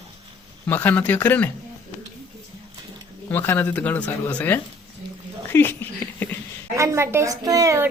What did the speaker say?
મખાનાથી કરે ને, મખાનાથી તો ઘણું સારું હશે, હે? આનમાં ટેસ્ટ તો.